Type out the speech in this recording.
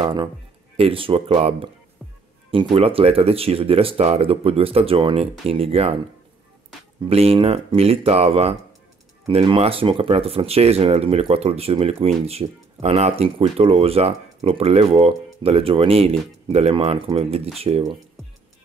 E il suo club, in cui l'atleta ha deciso di restare dopo due stagioni in Ligue 1. Blin militava nel massimo campionato francese nel 2014-2015, annata in cui Tolosa lo prelevò dalle giovanili delle Mans, come vi dicevo.